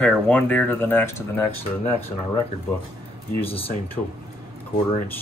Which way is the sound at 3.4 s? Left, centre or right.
Centre.